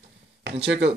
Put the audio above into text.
And check out